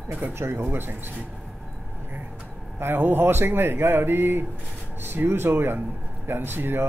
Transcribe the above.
一個最好嘅城市。OK，但係好可惜咧，而家有啲少數人士就。